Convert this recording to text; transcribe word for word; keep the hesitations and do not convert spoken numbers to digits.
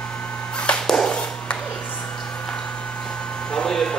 Nice. Tell me if